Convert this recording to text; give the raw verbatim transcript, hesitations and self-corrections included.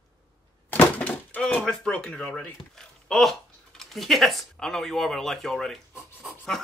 Oh, I've broken it already. Oh, yes! I don't know what you are, but I like you already.